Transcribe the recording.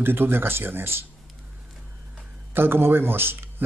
Multitud de ocasiones. Tal como vemos,